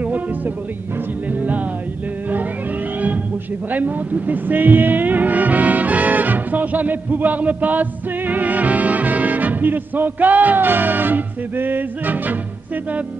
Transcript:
Volonté se brise, il est là, il est là. Oh, j'ai vraiment tout essayé, sans jamais pouvoir me passer, ni de son cœur, ni de ses baisers. C'est un